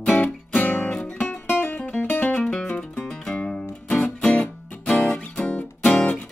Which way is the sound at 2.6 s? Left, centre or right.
Left.